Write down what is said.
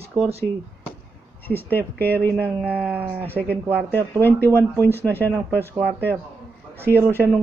Score si Steph Curry ng second quarter. 21 points na siya ng first quarter. 0 siya nung